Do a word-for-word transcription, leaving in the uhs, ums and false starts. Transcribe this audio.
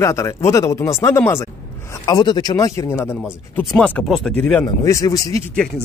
Вот это вот у нас надо мазать, а вот это что нахер не надо мазать? Тут смазка просто деревянная. Но если вы следите техни-